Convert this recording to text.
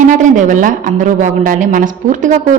సాయినాథుని దయవల్ల అందరూ బాగుండాలని మనస్ఫూర్తిగా.